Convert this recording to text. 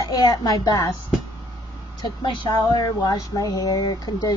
At my best. Took my shower, washed my hair, conditioned.